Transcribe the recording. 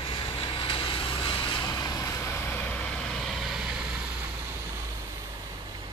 (no speech)